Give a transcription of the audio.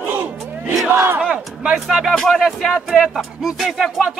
Mas sabe agora essa é a treta. Não sei se é 4.